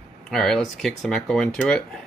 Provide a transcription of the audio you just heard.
All right, let's kick some echo into it.